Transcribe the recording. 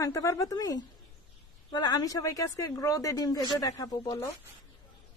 ভাঙতে পারবা তুমি? বলো, আমি সবাইকে আজকে রোদে ডিম ভেজে দেখাবো, বলো।